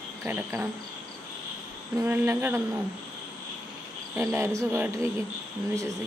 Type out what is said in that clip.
കിടക്കണം. നിങ്ങളെല്ലാം കിടന്നോ? എല്ലാവരും സുഖമായിട്ടിരിക്കും എന്ന് വിശ്വസിക്കുന്നു.